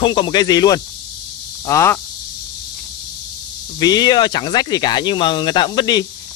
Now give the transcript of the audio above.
Không còn một cái gì luôn. Đó. Ví chẳng rách gì cả nhưng mà người ta cũng vứt đi.